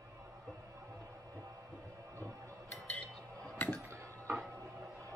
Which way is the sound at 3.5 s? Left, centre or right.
Left.